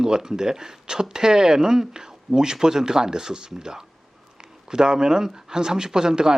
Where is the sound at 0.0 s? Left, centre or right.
Right.